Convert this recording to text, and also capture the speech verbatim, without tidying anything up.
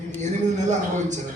ఎనిమిది నెలలు అనుభవించారు.